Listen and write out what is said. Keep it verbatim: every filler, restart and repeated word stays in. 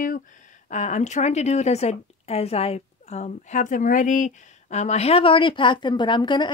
Uh, I'm trying to do it as I, as I um, have them ready. Um, I have already packed them, but I'm gonna